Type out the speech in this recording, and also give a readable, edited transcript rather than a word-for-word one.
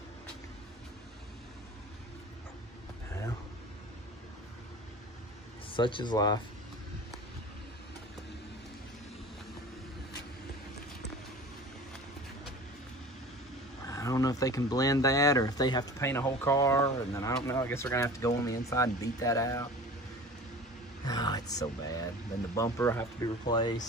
Well, such is life. I don't know if they can blend that or if they have to paint a whole car, and then I don't know, I guess they're gonna have to go on the inside and beat that out. Oh, it's so bad. Then the bumper will have to be replaced.